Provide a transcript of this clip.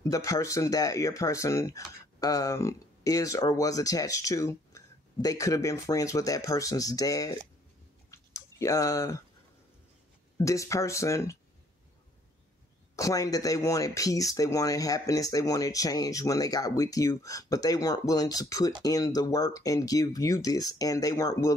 The person that your person is or was attached to, they could have been friends with that person's dad. This person claimed that they wanted peace, they wanted happiness, they wanted change when they got with you, but they weren't willing to put in the work and give you this, and they weren't willing.